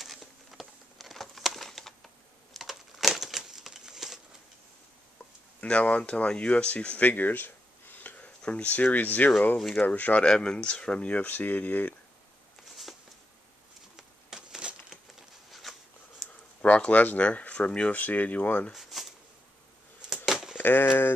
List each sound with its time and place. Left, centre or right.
0.0 s a sound: centre
2.6 s crumpling: centre
5.6 s speech: left
7.1 s a sound: left
8.4 s speech: left
10.2 s speech: centre
11.2 s speech: left
13.9 s a sound: centre
15.7 s a sound: centre
16.6 s speech: left
18.7 s speech: centre
20.5 s speech: left